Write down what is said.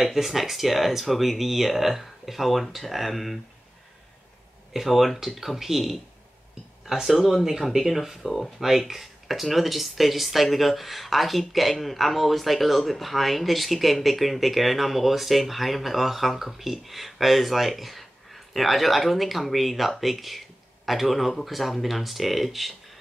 Like this next year is probably the year if I want to compete. I still don't think I'm big enough though. Like, I don't know, they just like, they go, I'm always like a little bit behind. They just keep getting bigger and bigger and I'm always staying behind. I'm like, oh, I can't compete. Whereas like, you know, I don't think I'm really that big. I don't know, because I haven't been on stage.